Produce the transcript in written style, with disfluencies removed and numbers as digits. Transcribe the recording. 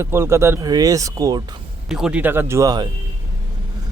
কলকাতার race court, crore crore টাকার জুয়া হয়।